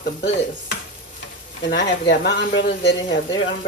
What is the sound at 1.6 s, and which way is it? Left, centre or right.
Speech, left.